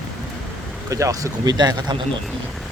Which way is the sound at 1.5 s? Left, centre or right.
Right.